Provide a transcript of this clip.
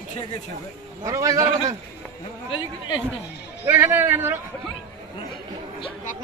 ধরো ভাই, ধরো। এখানে।